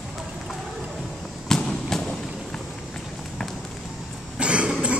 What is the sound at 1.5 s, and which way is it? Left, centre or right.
Fireworks, centre.